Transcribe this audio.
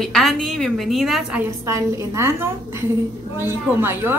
Andy, bienvenidas. Ahí está el enano, mi hijo mayor.